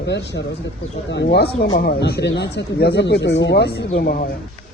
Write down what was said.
Перше розгляд клопотання. У вас вимагаю? На 13 годину Я запитую, у вас засідання. вимагаю?